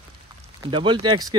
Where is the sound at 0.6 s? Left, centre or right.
Centre.